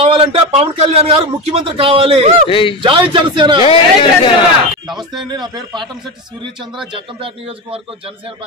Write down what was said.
కావాలంటే పవన్ కళ్యాణ్ గారు ముఖ్యమంత్రి కావాలి. జై జనసేన. నమస్తే అండి, నా పేరు పాటంశెట్టి సూర్యచంద్ర, జగ్గంపేట నియోజకవర్గం జనసేన.